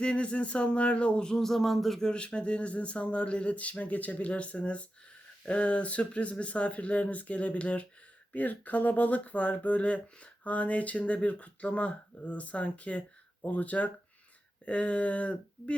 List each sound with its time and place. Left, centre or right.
0.0 s speech: left
1.2 s a sound: centre
2.0 s speech: left